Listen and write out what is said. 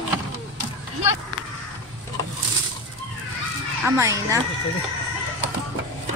甘いな。